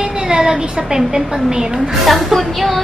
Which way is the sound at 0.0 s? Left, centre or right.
Right.